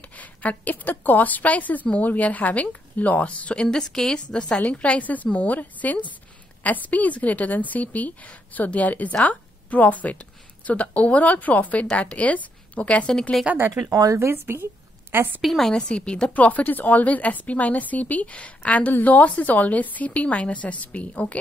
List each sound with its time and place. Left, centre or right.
0.1 s a woman's voice: left
3.6 s a woman's voice: centre
13.5 s speech: right
13.8 s speech: right
14.2 s a woman's voice: right
15.4 s a woman's voice: centre
15.9 s a woman's voice: centre
16.3 s a woman's voice: left